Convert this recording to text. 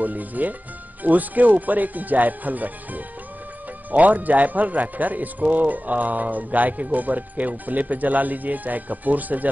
लीजिए, उसके ऊपर एक जायफल रखिए और जायफल रखकर इसको गाय के गोबर के उपले पे जला लीजिए, चाहे कपूर से।